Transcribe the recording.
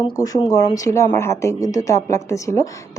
কুসুম গরম ছিল, আমার হাতে কিন্তু তাপ লাগতেছিল।